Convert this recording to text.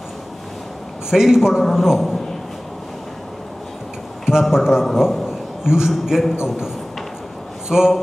Fail பண்ணணும்னு drop பண்ணுறாங்களோ, you should get out of. So.